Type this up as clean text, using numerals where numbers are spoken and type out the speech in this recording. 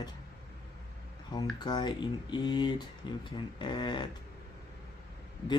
Honkai in it, you can add.